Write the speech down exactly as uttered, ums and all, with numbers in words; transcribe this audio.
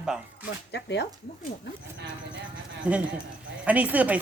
บอก บ่จักเดี๋ยวบ่หูนะ อันนี้ซื้อไป